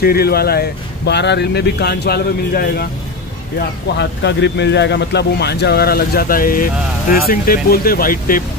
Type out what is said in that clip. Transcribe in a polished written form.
6 reel वाला है, 12 reel में भी कांच वाला भी मिल जाएगा। ये आपको हाथ का ग्रिप मिल जाएगा, मतलब वो मांझा वगैरह लग जाता है। ये रेसिंग टेप बोलते हैं, व्हाइट टेप।